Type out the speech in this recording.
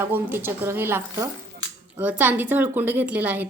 गोमती चक्र हे लागतं. चांदीचं हळकुंड घेतलेलं आहे.